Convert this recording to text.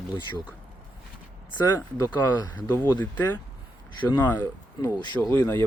Яблучок. Це доводить те, що глина є.